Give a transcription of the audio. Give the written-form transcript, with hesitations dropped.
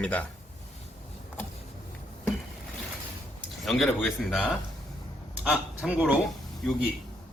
연결해 보겠습니다. 아, 참고로 여기.